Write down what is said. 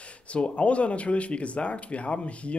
So, außer natürlich, wie gesagt, wir haben hier